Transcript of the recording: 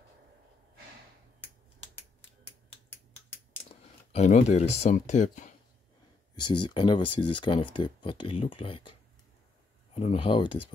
I know there is some tape. You see, I never see this kind of tape, but it looked like, I don't know how it is.